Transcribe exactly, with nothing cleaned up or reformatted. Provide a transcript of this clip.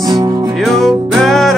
You better.